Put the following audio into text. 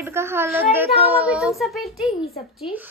का हालत देखो। अभी तुम सपेटेगी सब चीज।